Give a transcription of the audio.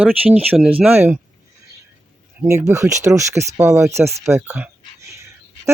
Коротше, нічого не знаю. Якби хоч трошки спала ця спека.